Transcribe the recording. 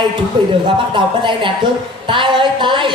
Chuẩn bị được bắt đầu bên đây nè cưng. Tay ơi tay.